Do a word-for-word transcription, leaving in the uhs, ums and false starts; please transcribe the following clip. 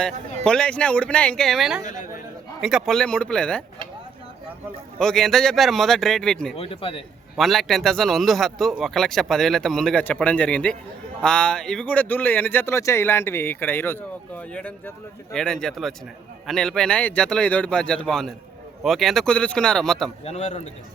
పొల్లు వేసినా ఉడిపినా ఇంకా ఏమైనా? ఇంకా పొల్లే ముడుపులేదా? ఓకే, ఎంత చెప్పారు మొదటి రేట్ వీటిని? ఒకటి పది. One lakh ten thousand, ಒಂದು ಹತ್ತು, ఒక లక్ష పదివేలు అయితే ముందుగా చెప్పడం జరిగింది. ఆ, ఇవి కూడా దూళ్ళు ఎన్ని జతలు వచ్చాయి ఇలాంటివి ఇక్కడ ఈరోజు? ఒక ఏడెనిమిది జతలు. ఏడెనిమిది జతలు వచ్చినాయి, అన్ని వెళ్ళిపోయినాయి. జతలు ఇదోటి బా- జత బాగుంది. ఓకే, ఎంత కుదుర్చుకున్నారు మొత్తం? ఎనభై రెండుకి.